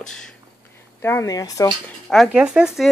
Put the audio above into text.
Down there. So I guess that's it.